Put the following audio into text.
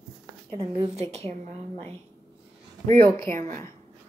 I'm gonna move the camera on my real camera.